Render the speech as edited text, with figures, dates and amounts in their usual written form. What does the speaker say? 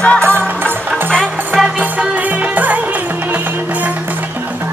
तत्सवितुर्वरेण्यम्।